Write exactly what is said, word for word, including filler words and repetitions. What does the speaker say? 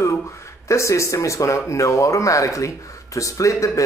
The system is gonna know automatically to split the bill.